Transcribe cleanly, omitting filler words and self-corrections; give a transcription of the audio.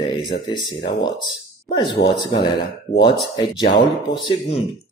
10 à terceira watts. Mas watts, galera, watts é joule por segundo.